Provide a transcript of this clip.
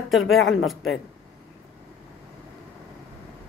ارباع المرطبان.